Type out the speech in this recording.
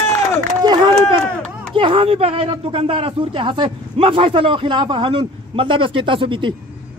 کی ہمی بے غیرت دکاندار اسور کی ہسے مہ فیصلو خلاف ہنون، مطلب ہیس کی تہ سو بیتی۔